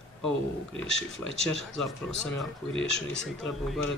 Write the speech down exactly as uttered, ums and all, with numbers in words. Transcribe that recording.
O, griješi Fletcher, zapravo sam ja pogriješio, nisam trebao gore.